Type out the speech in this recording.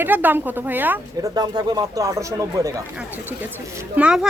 এটার দাম কত ভাইয়া? এটার দাম থাকবে মাত্র 1890 টাকা। আচ্ছা ঠিক আছে। মা।